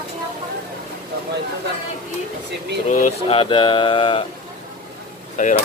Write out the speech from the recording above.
Terus ada sayur.